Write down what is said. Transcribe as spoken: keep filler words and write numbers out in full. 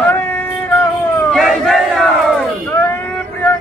Jai Rahul, Jai Rahul, Jai.